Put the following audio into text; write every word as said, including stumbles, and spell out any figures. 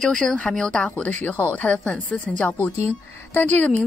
周深还没有大火的时候，他的粉丝曾叫布丁，但这个名。